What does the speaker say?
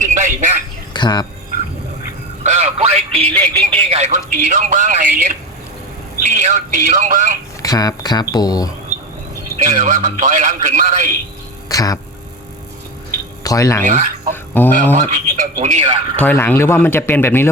ขึ้นได้นะ ครับ เออ ผู้ใดตีเลขเก่งๆ ไอ้คนตีลองเบิ่ง ให้เอฟซีเขาตีลองเบิ่ง ครับ ครับปู่ เออ ว่ามันถอยหลังขึ้นมาได้ ครับ ถอยหลัง อ๋อ เออ พอที่ตัวนี้ล่ะ ถอยหลังหรือว่ามันจะเป็นแบบนี้หรือ